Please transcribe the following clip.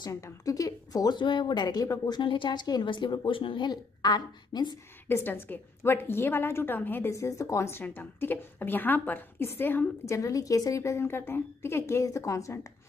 Term, क्योंकि force जो है वो डायरेक्टली प्रोपोर्शनल है चार्ज के, इन्वर्सली प्रोपोर्शनल है are means distance के, बट ये वाला जो टर्म है this is the constant term, ठीक है। अब यहाँ पर इससे हम जनरली के से रिप्रेजेंट करते हैं, ठीक है, के is the constant.